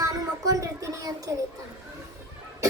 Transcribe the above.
ನಾನು ಮಕ್ಕೊಂಡಿರ್ತೀನಿ ಅಂತ ಹೇಳ್ತಾನೆ.